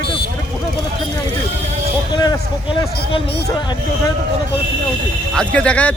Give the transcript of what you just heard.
কঠোর পদক্ষেপ নেওয়া উচিত। সকল মানুষের একজোট হয়ে তো কোনো পদক্ষেপ নেওয়া উচিত। আজকে দেখা যাচ্ছে।